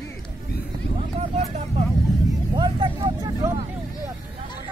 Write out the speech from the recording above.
বলটা কি হচ্ছে, ড্রপ খেয়ে উঠে যাচ্ছে।